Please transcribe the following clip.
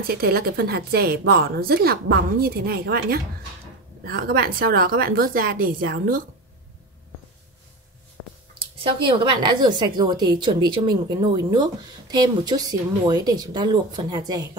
Sẽ thấy là cái phần hạt dẻ vỏ nó rất là bóng như thế này các bạn nhé. Đó, các bạn sau đó các bạn vớt ra để ráo nước. Sau khi mà các bạn đã rửa sạch rồi thì chuẩn bị cho mình một cái nồi nước, thêm một chút xíu muối để chúng ta luộc phần hạt dẻ.